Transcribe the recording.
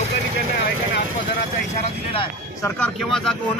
लोकांनी त्यांना या ठिकाणी आत्मदहनाचा इशारा दिलेला आहे. सरकार केव्हा जागा होणार?